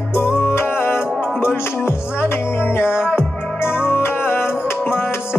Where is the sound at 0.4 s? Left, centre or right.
Left.